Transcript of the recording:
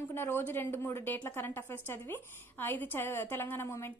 అనుకున్న రోజు 2-3 డేట్ల current affairs చదివి ఇది తెలంగాణ మూమెంట్.